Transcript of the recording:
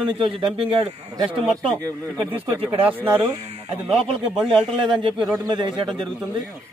నుంచి వచ్చి dumping yard dust మొత్తం ఇక్కడ తీసుకొచ్చి ఇక్కడ వేస్తున్నారు. అది లోపలికి బళ్ళు వెళ్ళటం లేదని చెప్పి రోడ్డు మీద వేసేయడం జరుగుతుంది.